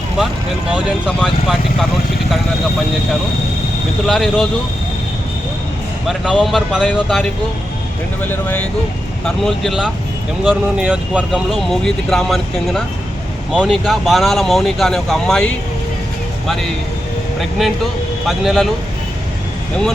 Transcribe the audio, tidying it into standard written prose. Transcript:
కుమార్, నేను Bahujan Samaj party Kurnool city కన్వీనర్గా పనిచేశాను. మిత్రులారా, ఈరోజు మరి నవంబర్ 15వ తారీఖు 2025 కర్నూలు జిల్లా ఎమ్మిగనూరు నియోజకవర్గంలో మూగీతి గ్రామానికి చెందిన మౌనిక, బాణాల మౌనిక అనే ఒక అమ్మాయి మరి ప్రెగ్నెంట్ 10 నెలలు.